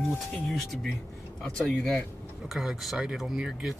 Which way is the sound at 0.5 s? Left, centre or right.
Centre.